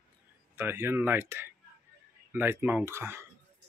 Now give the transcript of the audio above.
Tah hian light mount kha.